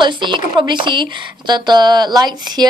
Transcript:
Closely, you can probably see that the lights here.